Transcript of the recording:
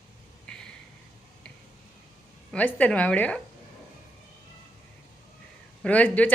મસ્તનું આવડે હો. રોજ.